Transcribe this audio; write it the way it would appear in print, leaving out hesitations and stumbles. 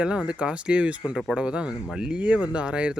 எல்லாம் வந்து காஸ்ட்லியாக யூஸ் பண்ணுற புடவை தான் வந்து மல்லியே வந்து 6000.